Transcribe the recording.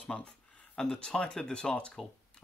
Month, and the title of this article,